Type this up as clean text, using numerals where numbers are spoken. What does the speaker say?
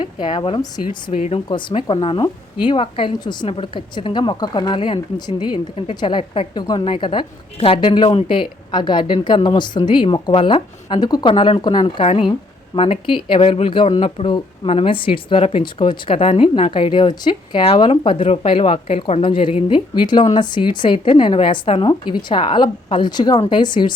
కేవలం సీడ్స్ వేయడం కోసమే కొన్నాను. ఈ వాక్కాయలను చూసినప్పుడు ఖచ్చితంగా మొక్క కొనాలి అనిపించింది. ఎందుకంటే చాలా అట్రాక్టివ్గా ఉన్నాయి కదా. గార్డెన్లో ఉంటే ఆ గార్డెన్కి అందం వస్తుంది ఈ మొక్క వల్ల. అందుకు కొనాలనుకున్నాను. కానీ మనకి అవైలబుల్గా ఉన్నప్పుడు మనమే సీడ్స్ ద్వారా పెంచుకోవచ్చు కదా అని నాకు ఐడియా వచ్చి కేవలం 10 రూపాయలు వాక్కాయలు కొనడం జరిగింది. వీటిలో ఉన్న సీడ్స్ అయితే నేను వేస్తాను. ఇవి చాలా పలుచుగా ఉంటాయి సీడ్స్.